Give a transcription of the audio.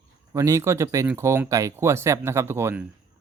วันนี้ก็จะเป็นโครงไก่คั่วแซ่บนะครับทุกคน